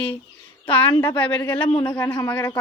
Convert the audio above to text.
তো আন্ডা পাবের গেলে মনে করেন আমাদের।